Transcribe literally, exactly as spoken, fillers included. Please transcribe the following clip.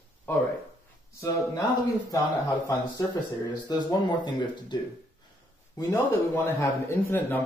Alright, so now that we've found out how to find the surface areas, there's one more thing we have to do. We know that we want to have an infinite number